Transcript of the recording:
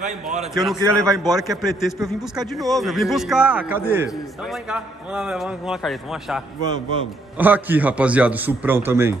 Que eu não queria levar embora, que é pretexto pra eu vir buscar de novo. Eu vim buscar, cadê? Então vem cá, vamos lá, Carlito, vamos achar. Vamos, vamos. Aqui, rapaziada, o Suprão também.